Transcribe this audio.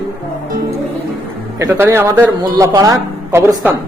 এটা তাহলে আমাদের মোল্লাপাড়া কবরস্থান।